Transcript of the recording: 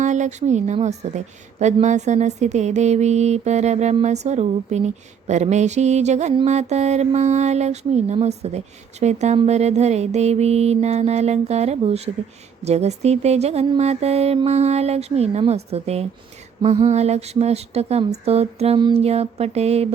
महालक्ष्मी नमोस्तुते. पद्मासनस्थिते देवी परब्रह्मस्वरूपिणी परमेशी जगन्मातर्महालक्ष्मी नमोस्तुते. श्वेतांबरधरे देवी नानालङ्कारभूषिते जगस्थिते जगन्मातर्महालक्ष्मी नमोस्तुते. महालक्ष्म्यष्टकं स्तोत्रं य पठे.